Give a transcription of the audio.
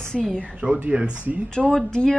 Joe DLC? Joe.